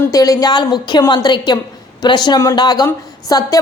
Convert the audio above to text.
തെളിഞ്ഞാൽ മുഖ്യമന്ത്രിക്കും പ്രശ്നമുണ്ടാകും.